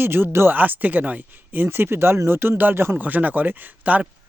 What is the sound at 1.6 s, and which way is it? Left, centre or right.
Speech, right.